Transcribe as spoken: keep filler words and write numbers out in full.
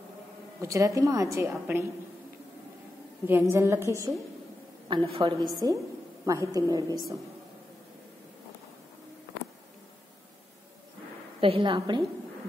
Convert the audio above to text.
ગુજરાતીમાં આજે આપણે વ્યંજન લખીશું અને ફળ વિશે માહિતી મેળવીશું. પહેલાં આપણે